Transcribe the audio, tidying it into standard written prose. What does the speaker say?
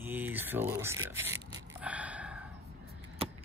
Knees feel a little stiff.